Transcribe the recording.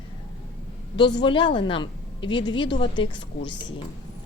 Дозволяли нам відвідувати екскурсії.